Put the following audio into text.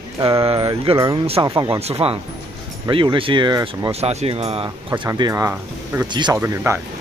一个人上饭馆吃饭，没有那些什么沙县啊、快餐店啊，那个极少的年代。